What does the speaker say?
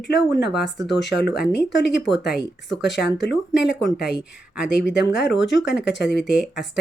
ఇంట్లో ఉన్న వాస్తు దోషాలు అన్నీ తొలగిపోతాయి, సుఖశాంతులు నెలకొంటాయి. అదేవిధంగా రోజు కనుక చదివితే అష్ట